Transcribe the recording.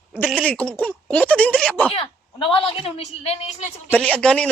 Dali, dali, kumuta din, dali ba? Iya, nawala gino ni slit. Dali agani.